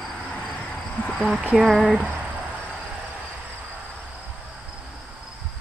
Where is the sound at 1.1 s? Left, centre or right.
Centre.